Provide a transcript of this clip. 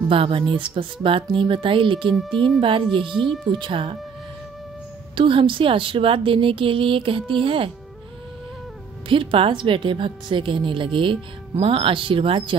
बाबा ने स्पष्ट बात नहीं बताई, लेकिन 3 बार यही पूछा, तू हमसे आशीर्वाद देने के लिए कहती है? फिर पास बैठे भक्त से कहने लगे, माँ आशीर्वाद।